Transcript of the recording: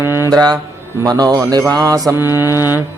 మనోనివాసం.